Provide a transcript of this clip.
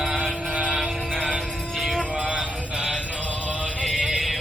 นังนันทิวันตโนเอ